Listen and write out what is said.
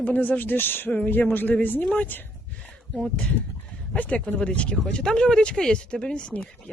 Бо не завжди ж є можливість знімати. От. Бачите, як він водички хоче. Там же водичка є, у тебе, він сніг п'є.